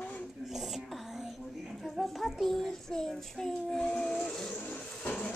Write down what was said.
I have a puppy named Famous.